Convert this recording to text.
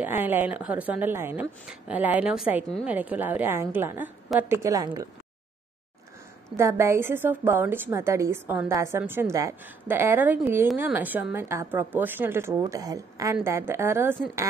Line, horizontal ലൈനും line of സൈറ്റിനും ഇടയ്ക്കുള്ള ആ ഒരു ആംഗിളാണ് vertical angle. The basis of Bowditch method is on the assumption that the error in linear measurement are proportional to root L and that the errors in